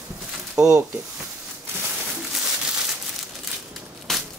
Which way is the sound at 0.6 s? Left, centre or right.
Centre.